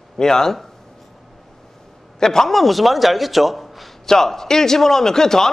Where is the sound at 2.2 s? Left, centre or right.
Centre.